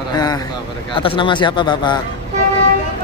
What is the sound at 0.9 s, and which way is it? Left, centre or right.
Speech, centre.